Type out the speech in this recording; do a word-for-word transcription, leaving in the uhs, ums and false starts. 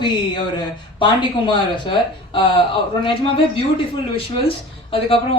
அவர் Pandikumar sir, அவர் நிஜமாவே beautiful visuals. அதுக்கப்புறம்.